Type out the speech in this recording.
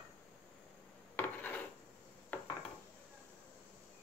(no speech)